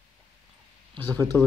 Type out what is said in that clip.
Eso fue todo.